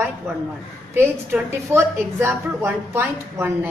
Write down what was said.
11. Page 24, example 1.19.